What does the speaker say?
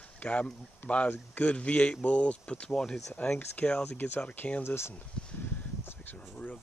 Guy buys good V8 bulls, puts them on his Angus cows he gets out of Kansas, and it's makes a real